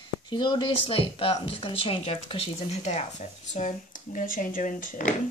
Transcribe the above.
She's already asleep, but I'm just going to change her because she's in her day outfit. So I'm going to change her into